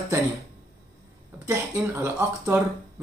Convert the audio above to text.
الثانية بتحقن على أكتر.